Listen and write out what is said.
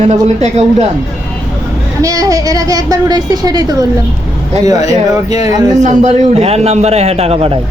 না বলে টাকা উড়ান। আমি এর আগে একবার উড়াইছি, সেটাই তো বললাম। আপনার নাম্বারে উড়ে। হ্যাঁ, নাম্বারে হ্যাঁ টাকা পাঠাই।